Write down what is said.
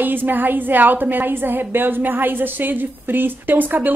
Minha raiz é alta, minha raiz é rebelde, minha raiz é cheia de frizz, tem uns cabelos